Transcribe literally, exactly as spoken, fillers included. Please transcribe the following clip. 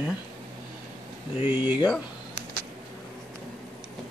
There you go.